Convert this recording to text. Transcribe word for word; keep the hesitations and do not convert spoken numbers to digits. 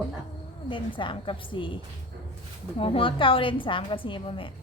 เด่นสามกับสี่ หัวหัวเก่าเด่นสามกับสี่บ่แม่